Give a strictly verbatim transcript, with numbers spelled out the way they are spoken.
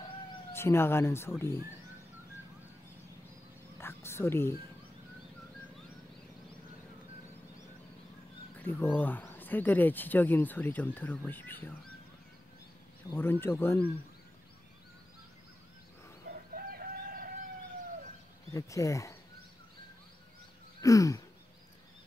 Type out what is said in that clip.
지나가는 소리, 닭소리, 그리고 새들의 지저김 소리 좀 들어보십시오. 오른쪽은 이렇게.